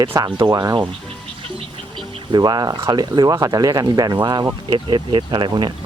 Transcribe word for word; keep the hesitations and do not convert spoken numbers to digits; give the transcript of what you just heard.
S สามตัวนะครับผม หรือว่าเขาเรียกหรือว่าเขาจะเรียกกันอีกแบบหนึ่งว่าพวก S S S อะไรพวกเนี้ย